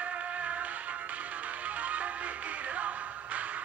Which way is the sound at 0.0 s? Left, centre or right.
Right.